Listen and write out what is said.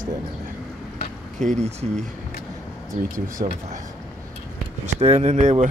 Standing there. KDT 3275. You're standing there with